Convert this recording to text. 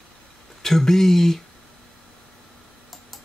To be.